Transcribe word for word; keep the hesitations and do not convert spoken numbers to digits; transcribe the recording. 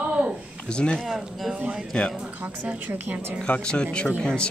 Isn't it? I have no idea. Yeah. Coxa, trochanter. Coxa, trochanter.